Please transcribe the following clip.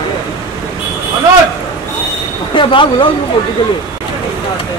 मनोज। भाग बुलाओ उसको फोटो के लिए।